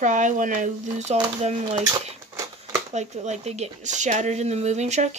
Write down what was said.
Cry when I lose all of them, like they get shattered in the moving truck.